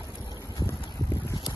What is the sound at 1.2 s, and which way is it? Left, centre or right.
Boat, centre.